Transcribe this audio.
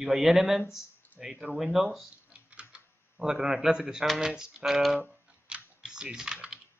UI Elements, Editor Windows. Vamos a crear una clase que se llame Spell System.